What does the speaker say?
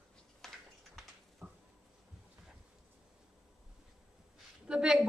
The big